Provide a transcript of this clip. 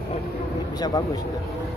Bisa bagus gitu.